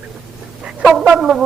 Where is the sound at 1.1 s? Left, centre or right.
Centre.